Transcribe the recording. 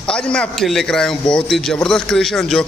आज मैं आपके लिए लेकर आया हूँ बहुत ही ज़बरदस्त क्रिएशन जो।